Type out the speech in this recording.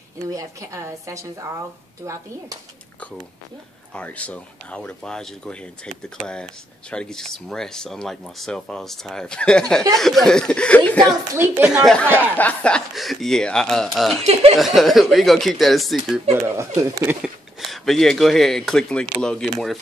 And then we have sessions all throughout the year. Cool. Yeah. All right, so I would advise you to go ahead and take the class. Try to get you some rest. Unlike myself, I was tired. Yes. Please don't sleep in our class. Yeah, we gonna keep that a secret, but yeah, go ahead and click the link below, get more information.